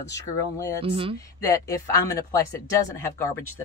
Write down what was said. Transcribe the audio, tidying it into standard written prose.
The screw-on lids, that if I'm in a place that doesn't have garbage, that